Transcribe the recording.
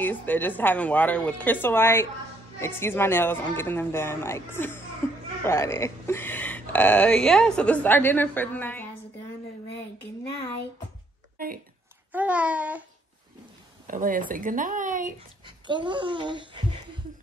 They're just having water with Crystal Light. Excuse my nails, I'm getting them done like Friday. Yeah, so this is our dinner for tonight. Guys are going to bed. Good night. Hello. Alea said good night. Good night.